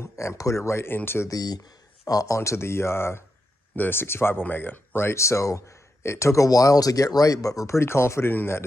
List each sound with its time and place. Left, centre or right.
0.0 s speech: left
1.3 s speech: left
2.3 s speech: left
3.7 s speech: left